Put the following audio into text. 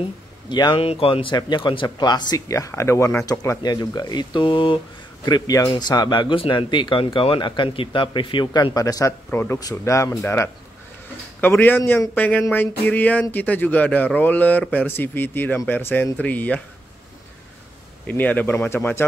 Yang konsepnya konsep klasik ya, ada warna coklatnya juga. Itu grip yang sangat bagus, nanti kawan-kawan akan kita previewkan pada saat produk sudah mendarat. Kemudian yang pengen main kirian, kita juga ada roller, Persivity dan Persentri ya. Ini ada bermacam-macam.